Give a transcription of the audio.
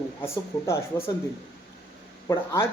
असं खोटं आश्वासन दिलं. पण आज.